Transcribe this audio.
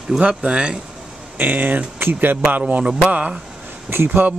Do her thing and keep that bottle on the bar. Keep her.